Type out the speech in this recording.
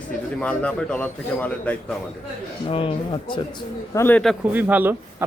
যদি মাল না পাই ট্রলার থেকে মালের দায়িত্ব আমাদের। ও আচ্ছা আচ্ছা, তাহলে এটা খুবই ভালো।